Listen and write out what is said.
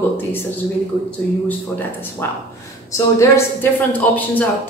Teaser is really good to use for that as well. So there's different options out.